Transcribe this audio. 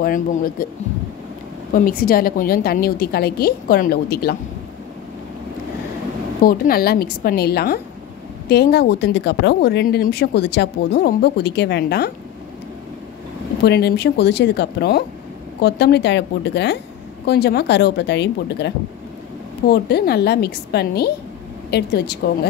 குழம்பு உங்களுக்கு. இப்போ மிக்ஸி ஜாரில் கொஞ்சம் தண்ணி ஊற்றி கலக்கி குழம்புல ஊற்றிக்கலாம். போட்டு நல்லா மிக்ஸ் பண்ணிடலாம். தேங்காய் ஊற்றுனதுக்கப்புறம் ஒரு 2 நிமிஷம் கொதிச்சா போதும், ரொம்ப கொதிக்க வேண்டாம். இப்போ 2 நிமிஷம் கொதிச்சதுக்கப்புறம் கொத்தமல்லி தழை போட்டுக்கிறேன், கொஞ்சமாக கருவேப்பிலை தழையும் போட்டுக்கிறேன். போட்டு நல்லா மிக்ஸ் பண்ணி எடுத்து வச்சுக்கோங்க.